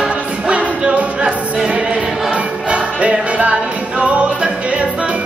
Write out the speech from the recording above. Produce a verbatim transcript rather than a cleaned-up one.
Just window dressing. Everybody knows that it's the